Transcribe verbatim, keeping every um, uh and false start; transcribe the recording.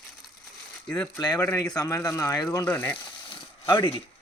ഇത് play button എനിക്ക് സമ്മാനം തന്ന ആയതുകൊണ്ട് തന്നെ അവിടെ ഇരി.